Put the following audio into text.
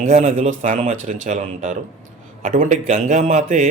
గంగా నదిలో స్నానం ఆచరించాలంటారు. అటువంటి గంగామాతే.